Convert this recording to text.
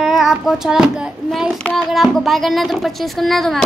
आपको अच्छा लगा, मैं इसका अगर आपको बाय करना है तो परचेज करना है तो मैं।